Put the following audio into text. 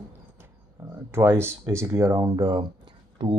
Twice, basically around 2